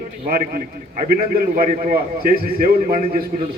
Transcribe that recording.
వారికి అభినందనలు, వారి యొక్క చేసిన సేవలు మననం చేసుకుంటున్న.